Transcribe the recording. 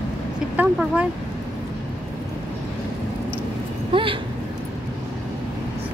Sit down for a while. Ah.